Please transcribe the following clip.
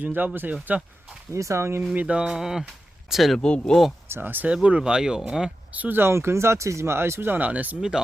기준 잡으세요. 자, 이상입니다. 채를 보고 자, 세부를 봐요. 수장은 근사치지만 아예 수장은 안 했습니다.